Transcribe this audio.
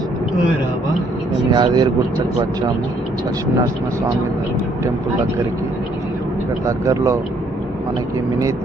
మేము యాదగిరిగుట్టకు వచ్చాము, లక్ష్మీనరసింహస్వామి టెంపుల్ దగ్గరికి. ఇక్కడ దగ్గరలో మనకి మినీ.